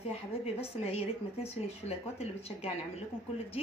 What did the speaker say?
يا حبايبي، بس ما يا ريت ما تنسونيش في اللايكات اللي بتشجعني اعمل لكم كل جديد.